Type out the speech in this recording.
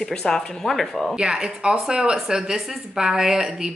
Super soft and wonderful. Yeah, it's also, so this is by the